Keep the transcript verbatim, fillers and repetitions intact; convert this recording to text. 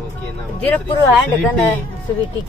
Zirakpur hand कन स्वीटी।